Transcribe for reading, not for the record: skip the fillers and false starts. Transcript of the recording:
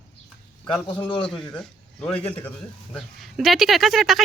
कालपासून लोळत होती तर डोळे गेलते का तुझे? धर. द्या तिकडे कचरा टाका.